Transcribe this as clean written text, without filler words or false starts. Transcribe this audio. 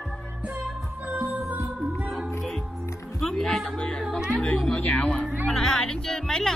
Đi hai chồng đi, con chịu đi, ở nhà không à. Mà lại đến chơi mấy lần.